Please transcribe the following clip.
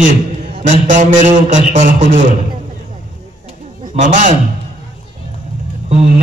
Nastamiru kashfal khudur. Maman.